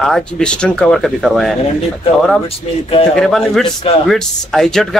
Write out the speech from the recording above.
आज भी string cover का भी करवाया है और हम तकरीबन विट्स आईजेट का।